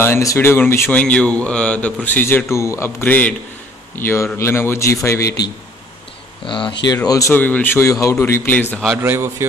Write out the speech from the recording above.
In this video, I'm going to be showing you the procedure to upgrade your Lenovo G580. Here also we will show you how to replace the hard drive of